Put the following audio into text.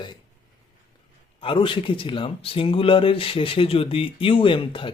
আরও শিখেছিলাম, সিঙ্গুলারের শেষে যদি ইউএম থাকে।